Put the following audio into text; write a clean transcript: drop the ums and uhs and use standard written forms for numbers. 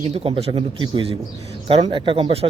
কিন্তু কম্প্রেসার কিন্তু ট্রিপ হয়ে যাব। কারণ একটা কম্প্রেসার।